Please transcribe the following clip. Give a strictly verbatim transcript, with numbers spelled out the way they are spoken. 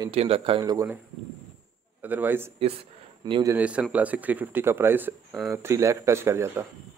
Maintain रखा है इन लोगों ने। अदरवाइज़ इस new generation Classic three fifty का price three lakh touch कर जाता।